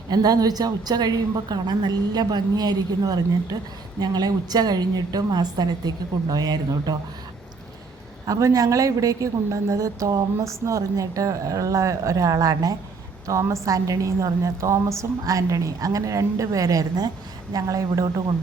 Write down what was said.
എന്താണെന്ന് വെച്ചാൽ ഉച്ച കഴിയുമ്പോൾ കാണാൻ നല്ല ഭംഗിയായിരിക്കും എന്ന് പറഞ്ഞിട്ട് ഞങ്ങളെ ഉച്ച കഴിഞ്ഞിട്ടും ആ സ്ഥലത്തേക്ക് കൊണ്ടുപോയായിരുന്നു കേട്ടോ. അപ്പോൾ ഞങ്ങളെ ഇവിടേക്ക് കൊണ്ടുവന്നത് തോമസ് എന്ന് പറഞ്ഞിട്ട് ഉള്ള ഒരാളാണ്. തോമസ് ആന്റണി എന്ന് പറഞ്ഞ തോമസും ആന്റണി, അങ്ങനെ രണ്ട് പേരായിരുന്നു ഞങ്ങളെ ഇവിടോട്ട്.